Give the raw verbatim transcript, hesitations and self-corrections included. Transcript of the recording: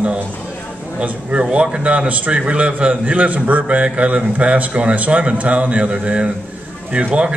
No. I was, we were walking down the street. We live in, he lives in Burbank, I live in Pasco, and I saw him in town the other day, and he was walking.